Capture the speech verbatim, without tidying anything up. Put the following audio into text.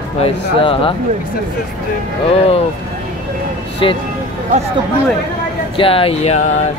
पैसा हाँ। Oh shit, आज तो ब्लू है। क्या यार।